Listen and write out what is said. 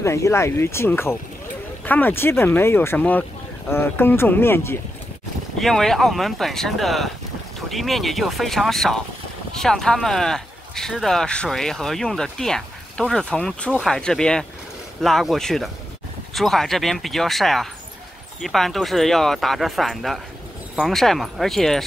本依赖于进口，他们基本没有什么耕种面积，因为澳门本身的土地面积就非常少，像他们吃的水和用的电都是从珠海这边拉过去的。珠海这边比较晒啊，一般都是要打着伞的，防晒嘛，而且。